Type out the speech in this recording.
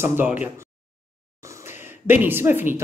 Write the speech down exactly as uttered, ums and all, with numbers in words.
Sampdoria. Benissimo, è finita.